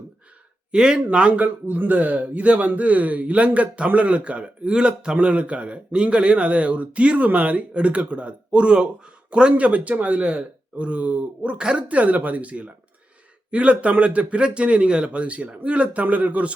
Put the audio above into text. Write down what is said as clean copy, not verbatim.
ஏன் நாங்கள் இதை வந்து இலங்கை தமிழர்களுக்காக, ஈழத் தமிழர்களுக்காக நீங்கள் ஏன் அதை ஒரு தீர்வு மாதிரி எடுக்கக்கூடாது? ஒரு குறைஞ்சபட்சம் அதில் ஒரு ஒரு கருத்து அதில் பதிவு செய்யலாம். ஈழத்தமிழற்ற பிரச்சனையை நீங்கள் அதில் பதிவு செய்யலாம். ஈழத்தமிழருக்கு ஒரு